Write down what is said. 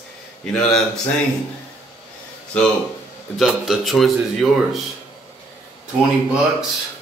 You know what I'm saying? So it's up, the choice is yours. 20 bucks.